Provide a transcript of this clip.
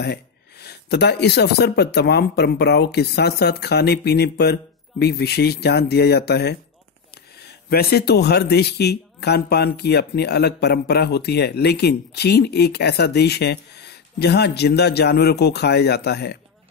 है तथा इस अवसर पर तमाम परंपराओं के साथ साथ खाने पीने पर भी विशेष ध्यान दिया जाता है। वैसे तो हर देश की खान पान की अपनी अलग परंपरा होती है, लेकिन चीन एक ऐसा देश है जहां जिंदा जानवरों को खाया जाता है।